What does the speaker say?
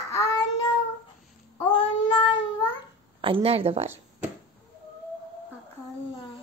Anne ondan var. Anne nerede var? Bak anne.